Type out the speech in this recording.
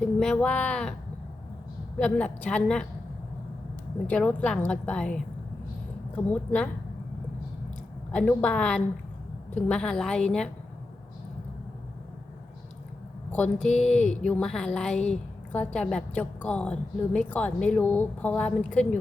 ถึงแม้ว่า ลำดับชั้นน่ะ มันจะลดหลั่งกันไป สมมุตินะ อนุบาล ถึงมหาลัยเนี่ย คนที่อยู่มหาลัยก็จะแบบจบก่อนหรือไม่ก่อนไม่รู้ เพราะว่ามันขึ้นอยู่